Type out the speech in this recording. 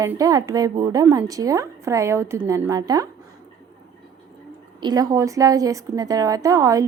అంటే అటువైపు కూడా మంచిగా ఫ్రై అవుతుందన్నమాట. ఇలా హోల్స్ లాగా చేసుకున్న తర్వాత ఆయిల్.